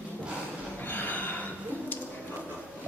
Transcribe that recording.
No.